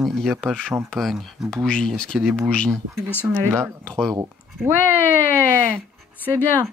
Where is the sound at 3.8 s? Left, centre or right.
Centre.